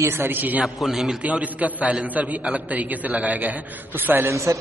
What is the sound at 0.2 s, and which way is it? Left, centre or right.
Speech, right.